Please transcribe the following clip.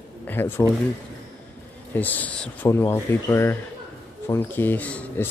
Headphone, his phone wallpaper, phone case is.